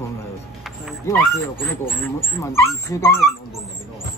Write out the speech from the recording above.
今そういえばこの子今2週間ぐらい飲んでるんだけど。